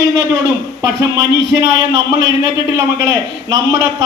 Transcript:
എഴുന്നേറ്റോടും. പക്ഷെ മനുഷ്യനായ നമ്മൾ എഴുന്നേറ്റിട്ടില്ല മക്കളെ. നമ്മുടെ